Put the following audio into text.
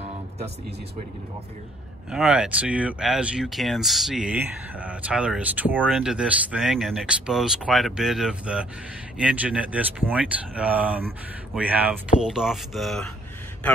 That's the easiest way to get it off of here. All right, so as you can see, Tyler has tore into this thing and exposed quite a bit of the engine at this point. We have pulled off the power